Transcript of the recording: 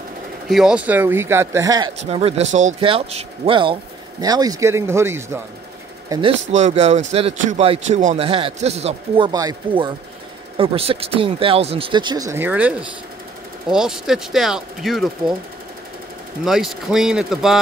He got the hats. Remember this old couch? Well, now he's getting the hoodies done. And this logo, instead of 2x2 on the hats, this is a 4x4, over 16,000 stitches, and here it is. All stitched out, beautiful. Nice, clean at the bottom.